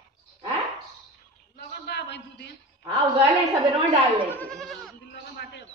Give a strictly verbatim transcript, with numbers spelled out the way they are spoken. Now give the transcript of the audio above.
हैं? लगन बा भाई दू दिन। हाँ, गए सबेरों डाल लेके। दू दिन लगन बाटे।